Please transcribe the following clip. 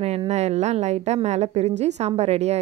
எண்ணெய் எல்லாம் லைட்டாக மேலே பிரிஞ்சு சாம்பார் ரெடியாக.